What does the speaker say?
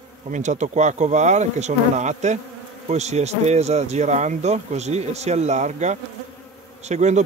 Ho cominciato qua a covare, che sono nate, poi si è estesa girando così e si allarga seguendo.